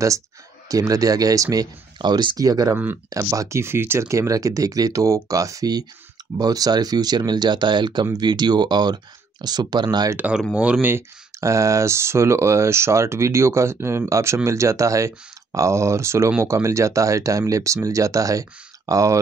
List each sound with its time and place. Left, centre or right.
0.7 s speech: right
10.5 s speech: centre
10.9 s speech: right